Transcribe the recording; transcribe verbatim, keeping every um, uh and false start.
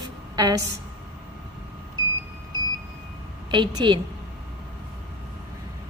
S eighteen.